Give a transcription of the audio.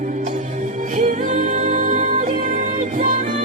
그 길.